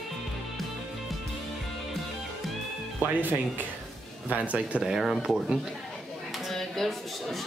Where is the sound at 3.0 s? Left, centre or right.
Right.